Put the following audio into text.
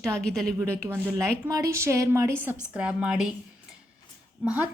ಆಗಿದ್ದಲ್ಲಿ ವಿಡಿಯೋಕ್ಕೆ ಒಂದು ಲೈಕ್ ಮಾಡಿ, ಶೇರ್ ಮಾಡಿ, ಸಬ್ಸ್ಕ್ರೈಬ್ ಮಾಡಿ. ಮಹಾತ್ಮ.